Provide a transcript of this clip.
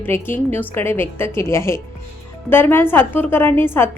Breaking न्यूजकडे व्यक्त केली आहे. दरम्यान सातपूरकरांनी.